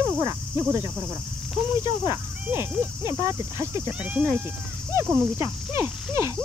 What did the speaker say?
でもほら、猫たちゃんほらほら、小麦ちゃんほら、ねえ、ねえ、バーって走ってっちゃったりしないし。ねえ、小麦ちゃん。ねえ、ねえ。